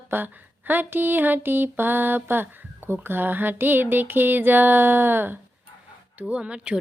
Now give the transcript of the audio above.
পা, হাঁটি হাঁটি পা পা, খোকা হাঁটে দেখে যা। তো আমার ছোট।